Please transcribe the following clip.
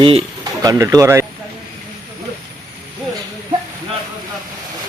ഈ കണ്ടിട്ട് കുറേ.